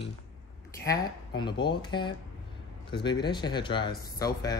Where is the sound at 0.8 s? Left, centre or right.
Centre.